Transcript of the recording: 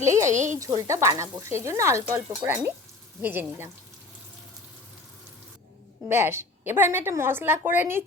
আমি এই ঝোলটা বানাবো, সেই জন্য অল্প অল্প করে আমি ভেজে নিলাম। ব্যাস, এবার আমি একটা মশলা করে নিচ্ছি।